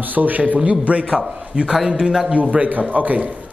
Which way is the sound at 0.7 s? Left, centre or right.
Right.